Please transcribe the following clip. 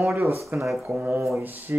毛量少ない子も多いし。